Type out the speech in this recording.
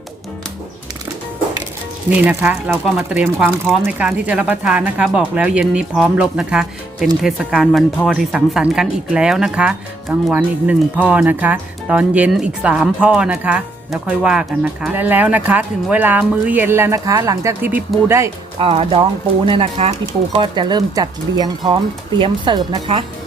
นี่นะคะ เราก็มาเตรียมความพร้อมในการที่จะรับประทานนะคะ บอกแล้วเย็นนี้พร้อมรบนะคะ เป็นเทศกาลวันพ่อที่สังสรรค์กันอีกแล้วนะคะกลางวันอีกหนึ่งพ่อนะคะ ตอนเย็นอีก3พ่อนะคะ แล้วค่อยว่ากันนะคะ และแล้วนะคะถึงเวลามื้อเย็นแล้วนะคะ หลังจากที่พี่ปูได้ ดองปูเนี่ยนะคะ พี่ปูก็จะเริ่มจัดเรียงพร้อมเตรียมเสิร์ฟนะคะ